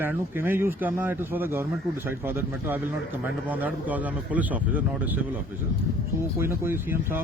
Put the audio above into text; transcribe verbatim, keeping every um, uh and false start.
Land نوں کیویں use کرنا، it is for the government to decide. For that matter, I will not comment upon that because I am a police officer, not a civil officer. So کوئی نہ کوئی C M صاحب۔